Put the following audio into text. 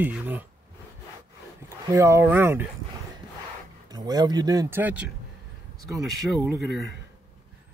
You know, you can play all around it. And wherever you didn't touch it, it's gonna show. Look at there.